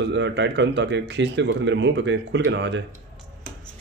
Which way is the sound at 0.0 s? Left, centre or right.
Right.